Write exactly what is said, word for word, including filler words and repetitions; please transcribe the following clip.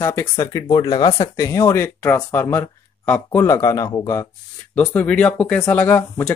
आप एक circuit board लगा सकते हैं और एक ट्रांसफार्मर आपको लगाना होगा। दोस्तों वीडियो आपको कैसा लगा मुझे।